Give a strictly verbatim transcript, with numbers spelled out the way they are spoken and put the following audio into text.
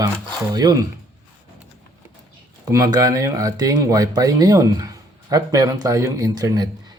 So, yun. Gumagana yung ating wifi ngayon. At meron tayong internet.